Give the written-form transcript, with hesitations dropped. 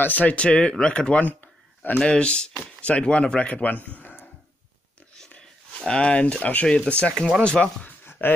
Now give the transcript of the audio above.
That's side 2, record 1, and there's side 1 of record 1. And I'll show you the second one as well.